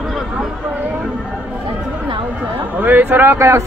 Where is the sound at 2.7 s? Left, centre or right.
Right.